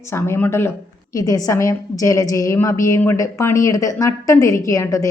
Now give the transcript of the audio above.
സമയമുണ്ടല്ലോ. ഇതേ സമയം ജലജയെയും അബിയെയും കൊണ്ട് പണിയെടുത്ത് നട്ടം തിരിക്കുകയാണ് കേട്ടോ.